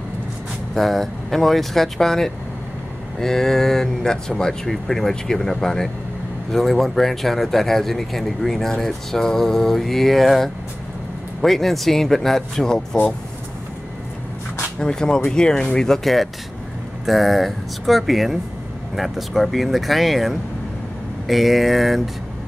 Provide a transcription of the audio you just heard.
The MOA Scotch Bonnet, and not so much. We've pretty much given up on it. There's only one branch on it that has any kind of green on it, so yeah. Waiting and seeing, but not too hopeful. Then we come over here and we look at the scorpion, not the scorpion, the cayenne, and